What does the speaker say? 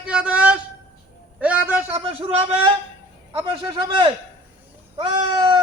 কি আদেশ? এই আদেশ আপনার শুরু হবে, আপনার শেষ হবে।